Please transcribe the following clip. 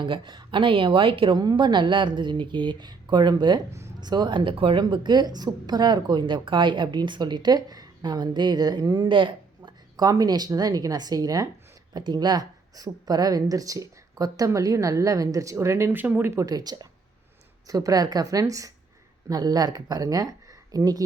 ஆனால் என் வாய்க்கு ரொம்ப நல்லா இருந்தது இன்றைக்கி குழம்பு. ஸோ அந்த குழம்புக்கு சூப்பராக இருக்கும் இந்த காய் அப்படின்னு சொல்லிட்டு நான் வந்து இதை இந்த காம்பினேஷன் தான் இன்றைக்கி நான் செய்கிறேன். பார்த்திங்களா, சூப்பராக வெந்துருச்சு. கொத்தமல்லியும் நல்லா வெந்துருச்சு. ஒரு 2 நிமிஷம் மூடி போட்டு வச்சேன். சூப்பராக இருக்கா ஃப்ரெண்ட்ஸ்? நல்லா இருக்குது பாருங்கள். இன்றைக்கி.